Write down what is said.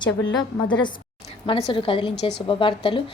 చెవుల్లో మధుర మనసును కదిలించే శుభవార్తలు.